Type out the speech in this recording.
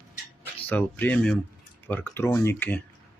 Стал преміум, парктроніки.